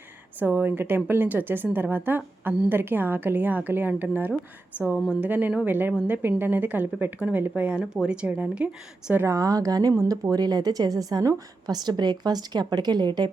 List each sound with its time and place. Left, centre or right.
0.3 s a woman's voice: right
9.2 s a woman's voice: right